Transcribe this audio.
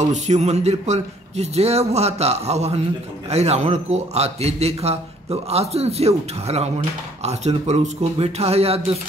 उस शिव मंदिर पर जिस जगह हुआ था आवाहन, अहिरावण को आते देखा तब आसन से उठा रावण, आसन पर उसको बैठाया 10।